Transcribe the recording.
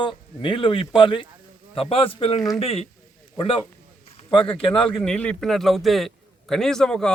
నీళ్లు ఇప్పాలి. తపాస్పల్లి నుండి కొండపాక కెనాల్కి నీళ్లు ఇప్పినట్లయితే కనీసం ఒక